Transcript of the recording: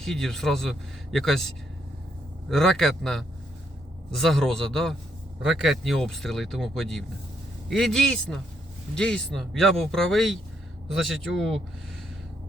Шахідів, зразу якась ракетна загроза, да? Ракетні обстріли і тому подібне. І дійсно, дійсно, я був правий. Значить, у